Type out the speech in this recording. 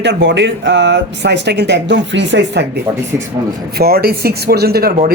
এটার বডির সাইজটা কিন্তু একদম ফ্রি সাইজ থাকবে। 46 পর্যন্ত থাকবে। 46 পর্যন্ত এটার বডি।